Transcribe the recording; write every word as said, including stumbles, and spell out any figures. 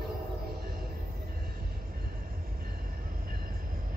(no speech)